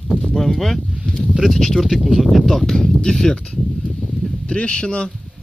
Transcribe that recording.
BMW 34 кузов. Итак, дефект. Трещина.